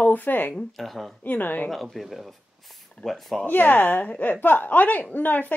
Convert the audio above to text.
Whole thing. Uh-huh. You know. Well, that'll be a bit of a wet fart. Yeah, but I don't know if they